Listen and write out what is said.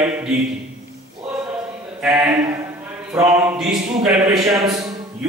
dt. And from these two calculations, you